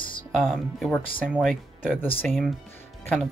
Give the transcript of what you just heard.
It works the same way. They're the same kind of